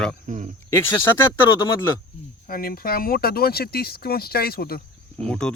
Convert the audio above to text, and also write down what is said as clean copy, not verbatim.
177 होतं मधलं. आणि मोठं 230 240 होतं. मोठं.